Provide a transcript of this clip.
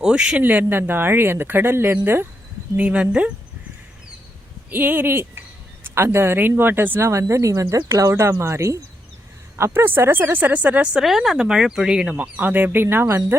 ஓஷன்லேருந்து, அந்த ஆழி, அந்த கடல்லேருந்து நீ வந்து ஏறி அந்த ரெயின் வாட்டர்ஸ்லாம் வந்து நீ வந்து க்ளவுடாக மாறி அப்புறம் சர சர சர சர சரன்னு அந்த மழை பொழியணுமா. அது எப்படின்னா வந்து